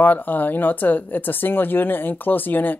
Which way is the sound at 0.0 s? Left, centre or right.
Left.